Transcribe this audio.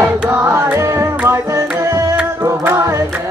ዛሬ ማኅፀነ ሩፋኤል።